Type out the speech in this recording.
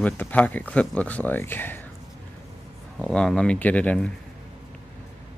What the pocket clip looks like. Hold on, let me get it in.